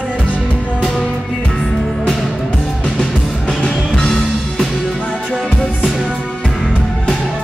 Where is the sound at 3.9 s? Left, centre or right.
Centre.